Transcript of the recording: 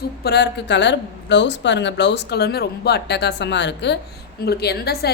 சூப்பராக இருக்குது colour. Blouse பாருங்கள், ப்ளவுஸ் கலருமே ரொம்ப அட்டகாசமாக இருக்குது. உங்களுக்கு எந்த